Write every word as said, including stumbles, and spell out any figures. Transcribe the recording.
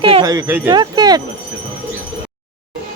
ખાવી કહી દે. રોકેટ.